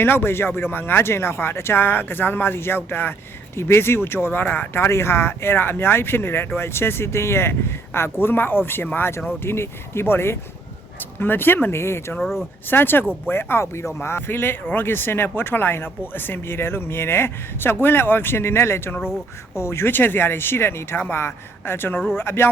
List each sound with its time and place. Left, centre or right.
0.0 s speech: left
12.2 s speech: centre
12.6 s speech: left